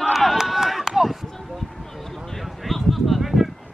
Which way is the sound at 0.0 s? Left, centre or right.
Centre.